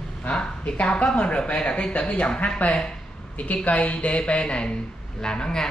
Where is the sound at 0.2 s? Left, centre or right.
Left.